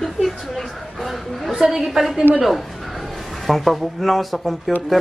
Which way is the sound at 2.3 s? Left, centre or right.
Right.